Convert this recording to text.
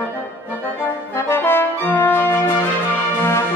(no speech)